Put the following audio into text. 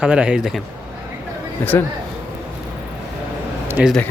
সাজা রাখে। এই দেখেন, দেখছেন, এই যে দেখেন।